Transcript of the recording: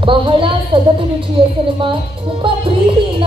ಬಹಳ ಸದಭಿರುಚಿಯ ಸಿನಿಮಾ, ತುಂಬಾ ಪ್ರೀತಿಯಿಂದ.